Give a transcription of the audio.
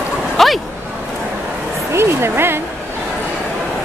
Oi! Sadie Loren.